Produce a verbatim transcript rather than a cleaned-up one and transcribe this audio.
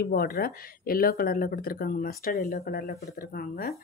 பார்டரை yellow கலரில் கொடுத்துருக்காங்க, mustard yellow கலரில் கொடுத்துருக்காங்க.